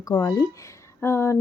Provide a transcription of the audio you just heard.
కోవాలి.